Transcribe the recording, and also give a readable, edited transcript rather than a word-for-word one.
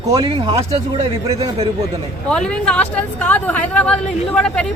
Coliving hostels కూడా విపరీతంగా పెరిగిపోతున్నాయి. కోలివింగ్ హాస్టల్స్ కాదు, హైదరాబాద్ లో ఇల్లు కూడా పెరిగి.